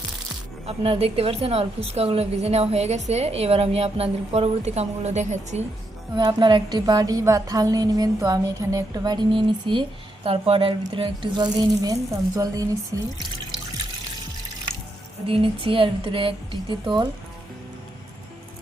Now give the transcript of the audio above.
আপনারা দেখতে পাচ্ছেন আমার ফুচকাগুলো ভেজে নেওয়া হয়ে গেছে। এবার আমি আপনাদের পরবর্তী কামগুলো দেখাচ্ছি। তবে আপনারা একটি বাড়ি বা থাল নিয়ে নেবেন। তো আমি এখানে একটা বাড়ি নিয়ে নিছি। তারপর এর ভিতরে একটু জল দিয়ে নেবেন। তো আমি জল দিয়ে নিচ্ছি, এর ভিতরে একটি তেঁতুল।